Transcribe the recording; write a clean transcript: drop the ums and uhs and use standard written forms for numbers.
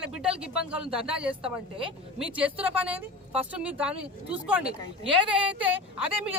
బిడ్డలకి ఇబ్బంది కలుగుతుంది ధర్నా చేస్తామంటే మీరు చేస్తున్న పని ఏంది? ఫస్ట్ మీరు దాన్ని చూసుకోండి. ఏదైతే అదే మీ.